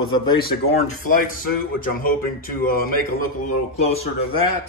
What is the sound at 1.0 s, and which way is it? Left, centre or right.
Speech, left.